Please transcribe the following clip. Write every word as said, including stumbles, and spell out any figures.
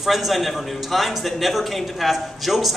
Friends I never knew, times that never came to pass, jokes.